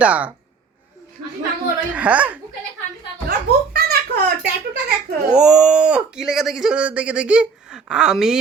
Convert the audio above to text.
হ্যাঁ, বুকটা দেখো, ট্যাটুটা দেখো। ও কি লেখা দেখি, দেখি দেখি। আমি।